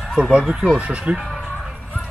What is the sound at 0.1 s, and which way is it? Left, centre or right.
Speech, centre.